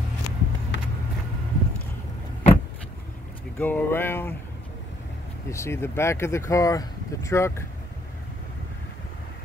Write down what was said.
You go around, you see the back of the car, the truck.